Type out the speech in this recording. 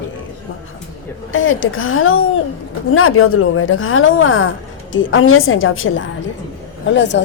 အဲတကားလုံးခုနပြောသလိုပဲတကားလုံးကဒီအောင်မြတ်စံကြောင့်ဖြစ်လာတာလေ။ဘာလို့လဲဆို